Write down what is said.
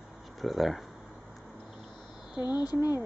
Just put it there. Do you need to move